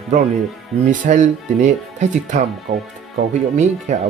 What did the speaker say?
brao ni missile tini thaichiktham kau hoih yag mi khe.